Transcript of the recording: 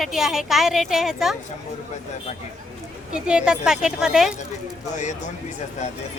आहे. काय रेट आहे ह्याचा? 100 रुपयाचं आहे पाकिट. किती येतात पॅकेटमध्ये? हे दोन पीस असतात. हे.